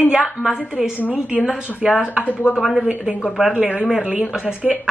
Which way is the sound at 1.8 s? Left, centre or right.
Centre.